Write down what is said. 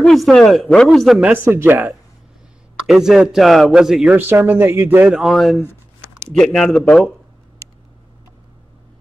Was the message at? Was it your sermon that you did on getting out of the boat?